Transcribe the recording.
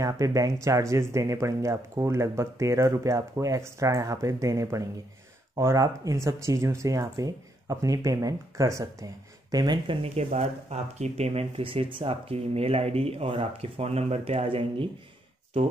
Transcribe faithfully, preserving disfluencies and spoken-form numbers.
यहाँ पे bank charges देने पड़ेंगे आपको, लगभग तेरह रुपये आपको एक्स्ट्रा यहाँ पे देने पड़ेंगे। और आप इन सब चीज़ों से यहाँ पे अपनी पेमेंट कर सकते हैं। पेमेंट करने के बाद आपकी पेमेंट रिसिप्ट्स आपकी ईमेल आईडी और आपके फ़ोन नंबर पे आ जाएंगी। तो।